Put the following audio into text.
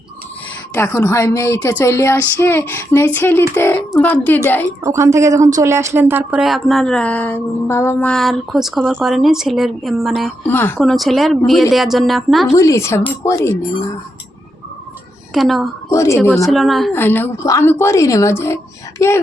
তা এখন হয় মেয়েতে চলে আসে, নেই ছেলেতে বাদ দিয়ে দেয়। ওখান থেকে যখন চলে আসলেন তারপরে আপনার বাবা মা আর খোঁজ খবর করেনি ছেলের মানে মা কোনো ছেলের বিয়ে দেওয়ার জন্য আপনার? বলেছে, আমি করিনি মা। কেন ইচ্ছে করিনি মা। করছিল না? না, আমি করিনি মা, যে এই।